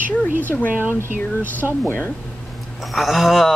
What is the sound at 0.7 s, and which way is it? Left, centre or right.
Speech, right.